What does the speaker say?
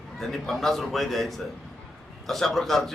त्यांनी 50 रुपये द्यायचं. तशा प्रकारची.